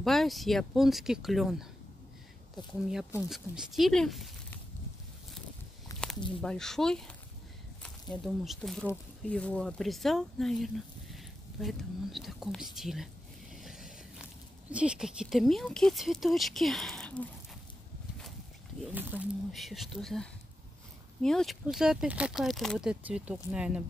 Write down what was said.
Ошибаюсь, японский клен. В таком японском стиле. Небольшой. Я думаю, что Броб его обрезал, наверное. Поэтому он в таком стиле. Здесь какие-то мелкие цветочки. Я не пойму вообще, что за мелочь пузатая какая-то. Вот этот цветок, наверное,